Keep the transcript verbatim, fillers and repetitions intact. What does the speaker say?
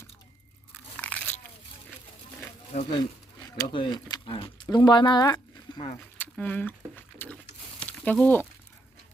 เราเคยเราเคยอ่า ลุงบอยมาแล้ว มา อืมจะคู่